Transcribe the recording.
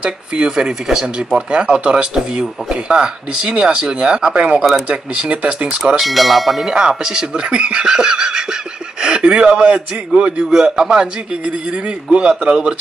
Cek view verification reportnya, authorize to view. Oke. Nah, di sini hasilnya. Apa yang mau kalian cek? Di sini testing score 98. Ini apa sih sebenarnya? Ini apa sih? Gue juga apaan sih kayak gini-gini nih? Gue nggak terlalu percaya.